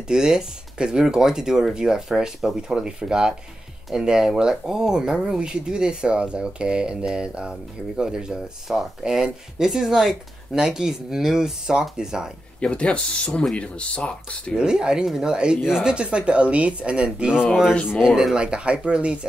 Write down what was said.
Do this because we were going to do a review at first, but we totally forgot. And then we're like, oh, remember we should do this. So I was like, okay. And then here we go. There's a sock. And this is like Nike's new sock design. Yeah, but they have so many different socks, dude. Really? I didn't even know that. Yeah. Isn't it just like the Elites and then these ones and then like the Hyper Elites?